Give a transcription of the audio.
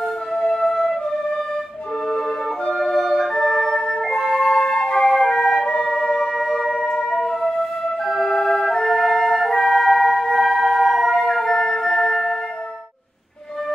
(no speech)